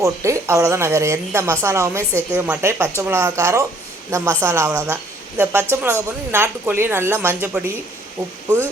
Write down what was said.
போட்டு அவ்வளோதான். நான் வேறு எந்த மசாலாவுமே சேர்க்கவே மாட்டேன். பச்சை மிளகா காரம், இந்த மசாலா அவ்வளோதான். இந்த பச்சை மிளகா போட்டு நாட்டுக்கோழியை நல்லா மஞ்சப்பொடி, உப்பு.